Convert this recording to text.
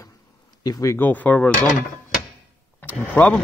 If we go forward on, probably.